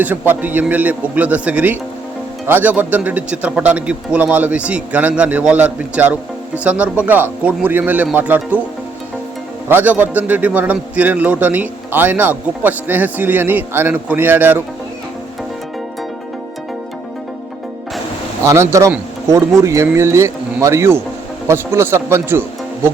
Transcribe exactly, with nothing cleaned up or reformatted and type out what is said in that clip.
Telugu Desam party MLA బొగ్గుల దస్తగిరి రాజవర్ధన్ రెడ్డి చిత్రపటానికి పూలమాల వేసి ఘనంగా నివాళులర్పించారు. ఈ సందర్భంగా కోడుమూరు ఎమ్మెల్యే మాట్లాడుతూ, రాజవర్ధన్ రెడ్డి మరణం తీరని లోటని, ఆయన గొప్ప స్నేహశీలి అని ఆయనను కొనియాడారు. అనంతరం కోడుమూరు ఎమ్మెల్యే మరియు పసుపుల సర్పంచ్.